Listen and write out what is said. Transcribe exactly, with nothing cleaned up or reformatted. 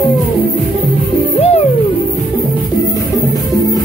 Woo!